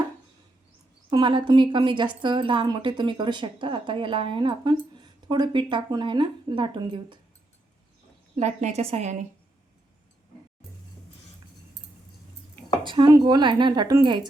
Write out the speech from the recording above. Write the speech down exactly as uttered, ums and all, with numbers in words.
तुम्हाला तुम्ही कमी जास्त लहान मोठे तुम्ही करू शकता. आता याला आहे ना आपण थोडं पीठ टाकून आहे ना लाटून घेऊ लाटण्याच्या साहाय्याने. छान गोल आहे ना लाटून घ्यायचं.